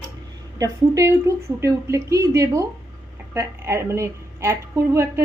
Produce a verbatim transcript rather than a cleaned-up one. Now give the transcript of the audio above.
এটা ফুটে উঠুক, ফুটে উঠলে কি দেব একটা, মানে অ্যাড করব একটা।